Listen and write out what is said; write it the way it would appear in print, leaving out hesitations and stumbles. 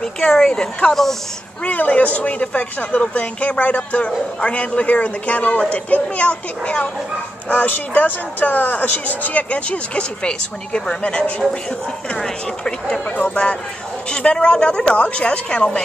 Be carried and cuddled. Really a sweet, affectionate little thing. Came right up to our handler here in the kennel and said, "Take me out, take me out." She doesn't, and she has a kissy face when you give her a minute. She's pretty typical of that. She's been around other dogs. She has kennel mates.